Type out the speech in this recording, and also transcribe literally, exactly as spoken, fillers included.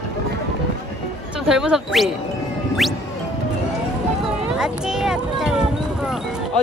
좀 덜 무섭지? 어지럽다 이거.